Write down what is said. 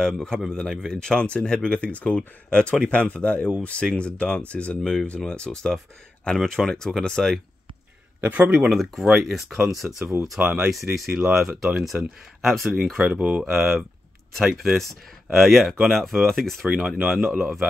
I can't remember the name of it. Enchanting Hedwig, I think it's called. £20 for that. It all sings and dances and moves and all that sort of stuff. Animatronics, what can I say? They're probably one of the greatest concerts of all time. AC/DC live at Donington. Absolutely incredible. Tape this. Yeah, gone out for, I think it's $3.99. Not a lot of value.